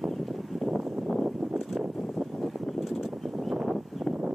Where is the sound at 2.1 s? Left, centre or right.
Centre.